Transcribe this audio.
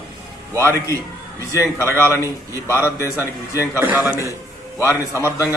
వారికి విజయం కలగాలని, ఈ భారతదేశానికి విజయం కలగాలని, వారిని సమర్థంగా.